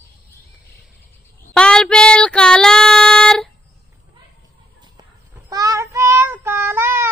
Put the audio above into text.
Purple color. Purple color.